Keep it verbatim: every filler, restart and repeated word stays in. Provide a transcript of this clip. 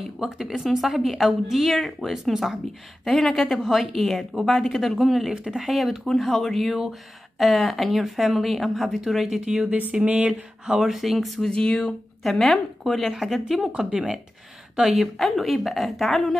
واكتب اسم صاحبي، أو dear واسم صاحبي. فهنا كاتب hi اياد، وبعد كده الجملة الافتتاحية بتكون how are you uh, and your family، I'm happy to write to you this email، how are things with you. تمام، كل الحاجات دي مقدمات. طيب قال له إيه بقى؟ تعالوا.